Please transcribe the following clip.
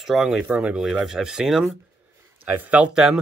Strongly, firmly believe. I've seen them. I've felt them.